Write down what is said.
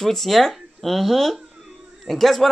Fruits here. And guess what?